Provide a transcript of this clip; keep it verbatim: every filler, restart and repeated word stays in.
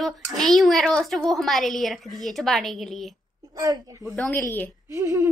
नहीं हुए रोस्ट वो हमारे लिए रख दिए चबाने के लिए, बुड्ढों के लिए।